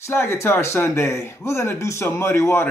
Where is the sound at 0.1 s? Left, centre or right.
Left.